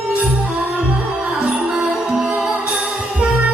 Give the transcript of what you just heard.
มากมาย